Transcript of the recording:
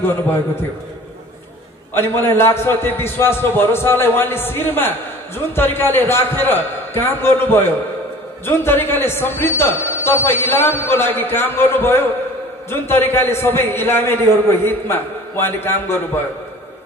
गर्नुभएको थियो। अनि मलाई लाग्छ त्यो विश्वास र भरोसालाई उहाँले शिरमा जुन तरिकाले राखेर काम गर्नुभयो, जुन तरिकाले समृद्धतर्फ इलामको लागि काम गर्नुभयो, जुन तरिकाले सबै इलामेलीहरूको हितमा उहाँले काम गर्नुभयो।